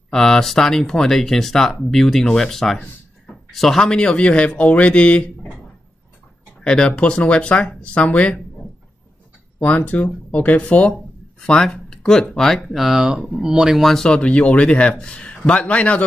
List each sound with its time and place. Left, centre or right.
0.1 s a man's voice: centre
6.6 s a man's voice: centre
9.6 s speech: left